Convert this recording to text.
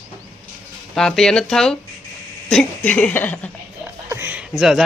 તાર તૈયાર નથી થવું? જો.